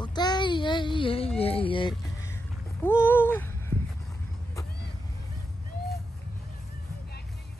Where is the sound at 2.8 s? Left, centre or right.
Centre.